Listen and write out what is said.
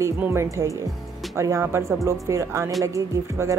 Moment है ये। और यहाँ पर सब लोग फिर आने लगे गिफ्ट वगैरह।